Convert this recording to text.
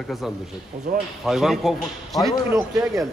Kazandıracak. O zaman Hayvan konfor kilit bir noktaya geldik.